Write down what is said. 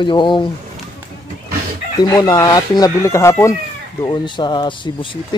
Yung timon na ating nabili kahapon doon sa Cebu City.